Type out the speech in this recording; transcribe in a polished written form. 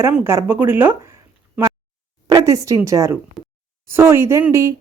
గర్భగుడిలో ప్రతిష్ఠించారు. సో ఇదండి.